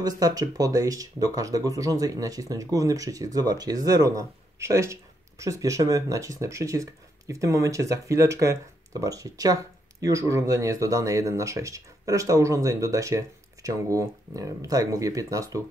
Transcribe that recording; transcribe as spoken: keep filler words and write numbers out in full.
Wystarczy podejść do każdego z urządzeń i nacisnąć główny przycisk. Zobaczcie, jest zero na sześć. Przyspieszymy, nacisnę przycisk i w tym momencie za chwileczkę, zobaczcie, ciach, już urządzenie jest dodane jeden na sześć. Reszta urządzeń doda się w ciągu, tak jak mówię, piętnastu.